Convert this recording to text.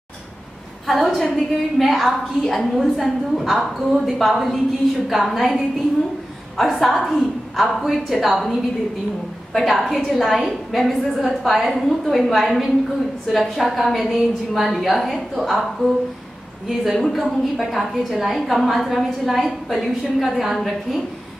Hello Chandigarh, मैं आपकी अनमोल संधू आपको दीपावली की शुभकामनाएं देती हूँ और साथ ही आपको एक चेतावनी भी देती हूँ, पटाखे चलाएं। मैं मिसेस अर्थ फायर हूँ तो एनवायरनमेंट को सुरक्षा का मैंने जिम्मा लिया है, तो आपको ये ज़रूर कहूँगी पटाखे चलाएं, कम मात्रा में चलाएं, पोल्यूशन का ध्यान रखें।